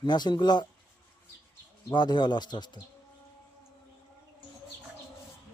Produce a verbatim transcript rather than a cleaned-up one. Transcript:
মেশিনগুলো বাদ হয়ে গেল আস্তে আস্তে।